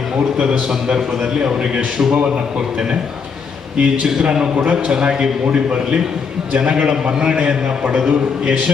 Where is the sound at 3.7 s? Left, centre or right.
Right.